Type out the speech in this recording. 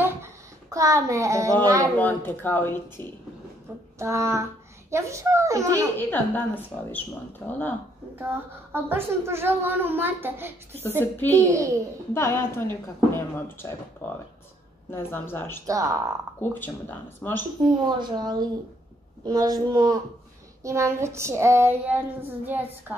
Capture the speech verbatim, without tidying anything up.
Koja me e, Da voli Monte kao i ti. Da. Ja više volim ono. I ti i dan danas voliš Monte, jel da? Da, ali baš sam poželjela ono Monte što, Što se pije. Da, ja to nikako nemam običaj kupovati. Ne znam zašto. Da. Kupit ćemo danas, može? Može, ali možemo. Imam već e, jednu za djecka.